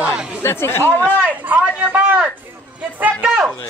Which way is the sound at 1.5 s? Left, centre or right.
Right.